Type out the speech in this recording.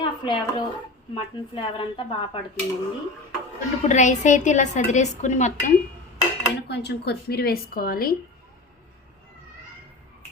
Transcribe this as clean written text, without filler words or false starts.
ఆ flavour, mutton flavour అంతా బాగా పడుతుందండి. ఇప్పుడు రైస్ అయితే ఇలా సదిరేసుకుని మొత్తం పైన కొంచెం కొత్తిమీర వేసుకోవాలి.